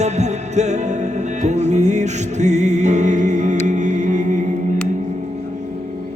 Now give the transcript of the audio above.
Забудьте поміж тим.